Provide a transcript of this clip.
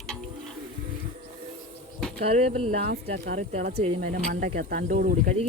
കറിവേപ്പില ലാസ്റ്റ് ആ കറി തിളച്ച് കഴിയുമ്പോൾ അതിന്റെ മണ്ടയ്ക്ക് ആ തണ്ടോടുകൂടി കഴുകി.